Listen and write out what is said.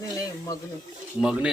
નહીં, મગની. મગની.